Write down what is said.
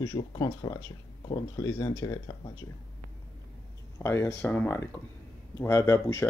Toujours contre l'Algérie, contre les intérêts تاع l'Algérie. هيا السلام عليكم. وهذا بوشا.